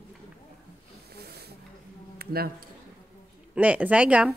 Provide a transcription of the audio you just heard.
Да. Не, зайгам.